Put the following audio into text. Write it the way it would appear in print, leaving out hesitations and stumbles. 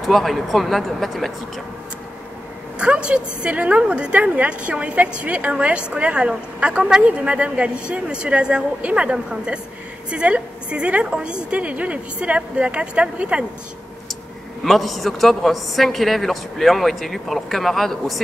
À une promenade mathématique. 38, c'est le nombre de terminales qui ont effectué un voyage scolaire à Londres. Accompagnés de Madame Galifier, Monsieur Lazaro et Madame Frances, ces élèves ont visité les lieux les plus célèbres de la capitale britannique. Mardi 6 octobre, 5 élèves et leurs suppléants ont été élus par leurs camarades au